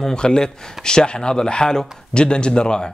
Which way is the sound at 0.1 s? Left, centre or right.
Left.